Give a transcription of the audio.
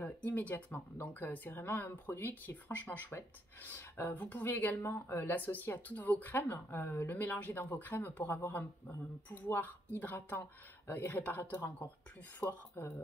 immédiatement. Donc c'est vraiment un produit qui est franchement chouette. Vous pouvez également l'associer à toutes vos crèmes, le mélanger dans vos crèmes pour avoir un pouvoir hydratant et réparateur encore plus fort.